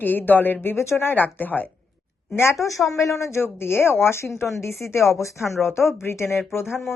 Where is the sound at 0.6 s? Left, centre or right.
Left.